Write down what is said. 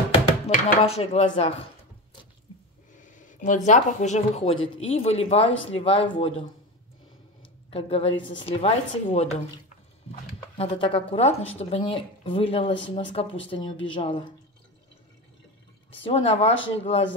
Вот на ваших глазах. Вот запах уже выходит. И выливаю, сливаю воду. Как говорится, сливайте воду. Надо так аккуратно, чтобы не вылилась у нас капуста, не убежала. Все на ваших глазах.